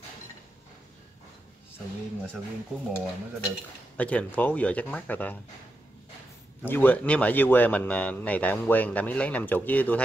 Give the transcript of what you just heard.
Sầu riêng mà sầu riêng cuối mùa mới có được. Ở trên thành phố giờ chắc mắc rồi ta. Dưới quê, nếu mà ở dưới quê mình này tại ông quen người ta mới lấy 50 chứ tôi thấy.